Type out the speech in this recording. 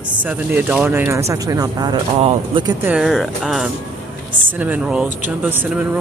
70, $1.99. It's actually not bad at all. Look at their cinnamon rolls, jumbo cinnamon rolls.